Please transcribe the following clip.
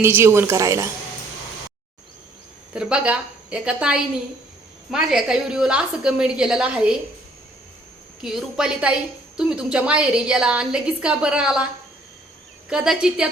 जेवण करायला. तर बघा, एका ताईनी माझ्या एका व्हिडिओला असं कमेंट केलेलं आहे की रुपाली ताई, तुम्ही तुमच्या माहेरी गेला आणि लगेच का बरं आला? कदाचित त्या.